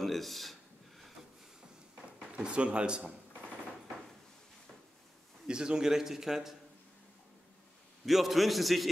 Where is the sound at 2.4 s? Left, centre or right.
Right.